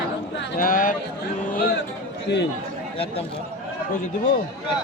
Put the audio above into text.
1, 2, 3। একদম। কইছে দিব।